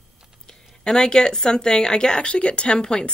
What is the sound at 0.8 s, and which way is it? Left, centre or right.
Speech, centre.